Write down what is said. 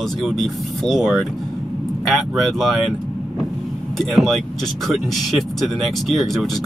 It would be floored at red line and like just couldn't shift to the next gear because it would just